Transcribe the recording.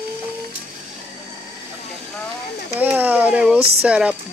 Wow, they will set up.